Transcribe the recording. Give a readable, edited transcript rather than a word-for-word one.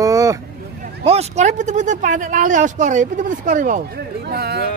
Oh, skore pitu-pitu patek lali aku skore. Pitu-pitu skore mau. 5.